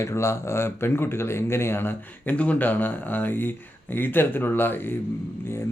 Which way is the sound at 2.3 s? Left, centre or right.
Centre.